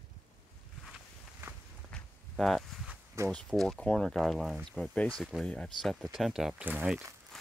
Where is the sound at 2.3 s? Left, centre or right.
Centre.